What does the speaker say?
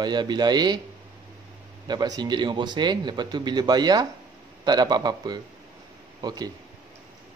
Bayar bil air dapat RM1.50, lepas tu bila bayar tak dapat apa-apa. Okey.